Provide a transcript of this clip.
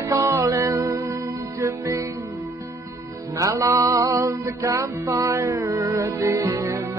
Calling to me, the smell of the campfire at the